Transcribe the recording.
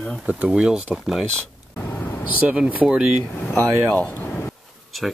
But the wheels look nice. 740 IL. Check.